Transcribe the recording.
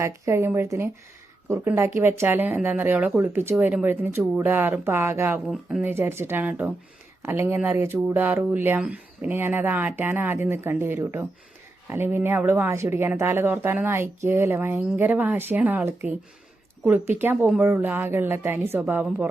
ഉണ്ടാക്കി കഴിയുമ്പോഴത്തേന് കുറുക്കുണ്ടാക്കി വെച്ചാൽ എന്താണെന്നറിയോ, അവളെ കുളിപ്പിച്ച് വരുമ്പോഴത്തേന് ചൂടാറും പാകാവും എന്ന് വിചാരിച്ചിട്ടാണ് കേട്ടോ. അല്ലെങ്കിൽ എന്നറിയോ ചൂടാറുമില്ല. പിന്നെ ഞാനത് ആറ്റാൻ ആദ്യം നിൽക്കേണ്ടി വരും കേട്ടോ. അല്ലെങ്കിൽ പിന്നെ അവൾ വാശി പിടിക്കാനും തല തോർത്താനൊന്നും അയക്കുകയില്ല. ഭയങ്കര വാശിയാണ് ആൾക്ക്. കുളിപ്പിക്കാൻ പോകുമ്പോഴുള്ള ആകെയുള്ള തനി സ്വഭാവം.